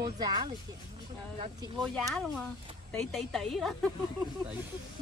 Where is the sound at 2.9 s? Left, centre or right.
Centre.